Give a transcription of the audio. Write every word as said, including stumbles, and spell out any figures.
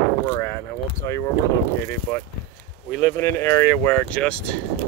Where we're at, and I won't tell you where we're located, but we live in an area where just